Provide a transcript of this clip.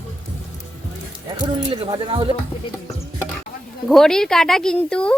এখন উনি লেগে ভাজা না হলে। ঘড়ির কাঁটা কিন্তু।